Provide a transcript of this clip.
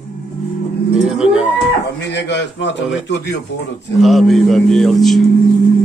Medonja. Pa mi njega smatramo i to dio porodice. Habiba Bijelića.